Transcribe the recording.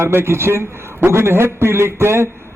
Vermek için bugün hep birlikte.